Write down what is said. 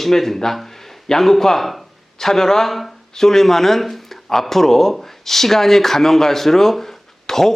심해진다. 양극화, 차별화, 쏠림화는 앞으로 시간이 가면 갈수록 더욱